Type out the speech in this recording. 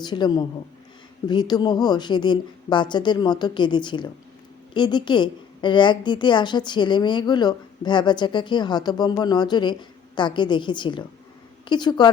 মোহ। ভীতু মোহ সেদিন বাচ্চাদের মতো কেঁদেছিল। এদিকে র্যাগ দিতে আসা ছেলে মেয়েগুলো ভ্যাবাচ্যাকা খেয়ে হতভম্ব নজরে তাকে দেখেছিল। কিছু।